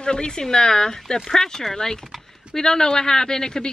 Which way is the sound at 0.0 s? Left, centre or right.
Left.